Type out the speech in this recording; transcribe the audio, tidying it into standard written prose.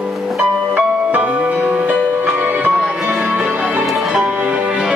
I like.